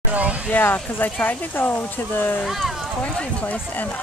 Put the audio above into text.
Yeah, because I tried to go to the quarantine place and